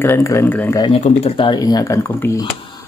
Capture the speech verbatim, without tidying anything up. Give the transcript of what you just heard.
Keren, keren, keren. Kayaknya Kumpi tertarik ini akan Kumpi.